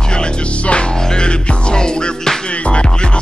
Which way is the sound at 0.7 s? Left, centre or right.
Left.